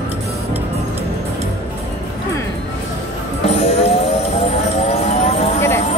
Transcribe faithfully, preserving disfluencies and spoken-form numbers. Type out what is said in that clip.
Hmm. Get it.